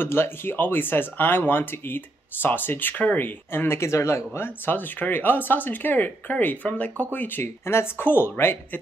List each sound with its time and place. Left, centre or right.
0.0 s speech: left
4.6 s speech: left
7.4 s speech: left